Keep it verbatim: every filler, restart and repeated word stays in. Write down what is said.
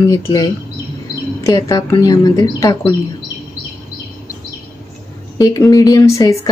घेतले आहे, ते आता आपण यामध्ये टाकून घेऊ. एक मीडियम साईज.